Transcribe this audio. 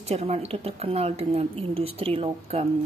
Jerman itu terkenal dengan industri logam.